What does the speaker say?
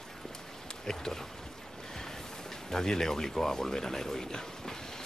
Héctor, nadie le obligó a volver a la heroína.